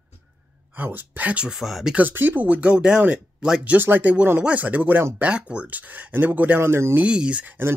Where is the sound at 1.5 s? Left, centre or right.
Centre.